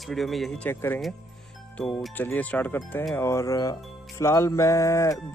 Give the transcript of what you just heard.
इस वीडियो में यही चेक करेंगे। तो चलिए स्टार्ट करते हैं। और फ़िलहाल मैं